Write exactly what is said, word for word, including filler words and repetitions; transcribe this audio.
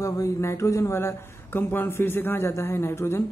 वही नाइट्रोजन वाला कंपाउंड फिर से कहाँ जाता है, नाइट्रोजन।